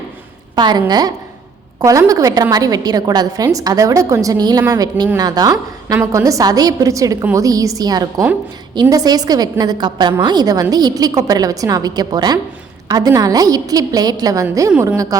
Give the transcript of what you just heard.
பாருங்கள், குழம்புக்கு வெட்டுற மாதிரி வெட்டிடக்கூடாது ஃப்ரெண்ட்ஸ். அதை விட கொஞ்சம் நீளமாக வெட்டினீங்கன்னா தான் நமக்கு வந்து சதையை பிரித்து எடுக்கும்போது ஈஸியாக இருக்கும். இந்த சைஸ்க்கு வெட்டினதுக்கு அப்புறமா இதை வந்து இட்லி கொப்பரையில் வச்சு நான் அவிக்க போகிறேன். அதனால இட்லி பிளேட்டில் வந்து முருங்கைக்காய்.